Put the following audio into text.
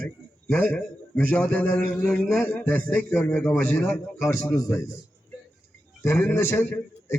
Ve mücadelelerine destek vermek amacıyla karşınızdayız. Derinleşen